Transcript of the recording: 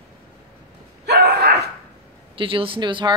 Did you listen to his heart?